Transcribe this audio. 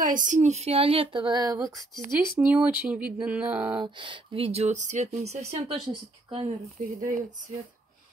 Сине-фиолетовая. Вот, кстати, здесь не очень видно на видео цвет. Не совсем точно все-таки камера передает цвет.